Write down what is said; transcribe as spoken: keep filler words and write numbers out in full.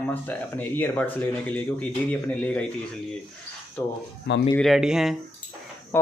मस्त अपने ईयरबड्स लेने के लिए, क्योंकि दीदी अपने ले गई थी इसलिए। तो मम्मी भी रेडी हैं।